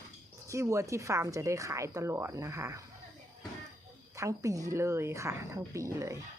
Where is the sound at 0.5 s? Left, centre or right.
Right.